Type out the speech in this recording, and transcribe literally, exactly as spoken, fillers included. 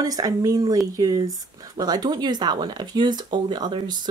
Honest, I mainly use, well, I don't use that one, I've used all the others.